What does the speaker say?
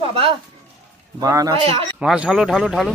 বাবা। বান আছে। মাছ ঢালো ঢালো ঢালো।